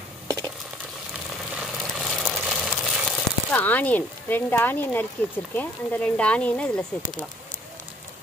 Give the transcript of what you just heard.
இப்போ onion 2 onion நறுக்கி வச்சுருக்கேன். அந்த 2 ஆனியனை இதில் சேர்த்துக்கலாம்.